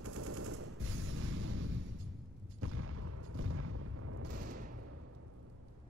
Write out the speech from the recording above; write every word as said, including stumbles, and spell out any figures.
(no speech)